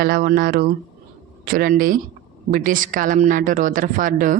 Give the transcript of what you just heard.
ఎలా ఉన్నారు చూడండి. బ్రిటిష్ కాలం నాటి రూథర్ఫర్డ్.